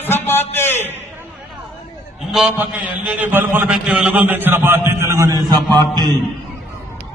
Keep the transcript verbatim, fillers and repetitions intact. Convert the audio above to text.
Party, ఇంకో పక్క LED బల్బులు పెట్టి వెలుగులు తెచ్చిన పార్టీ తెలుగుదేశం పార్టీ.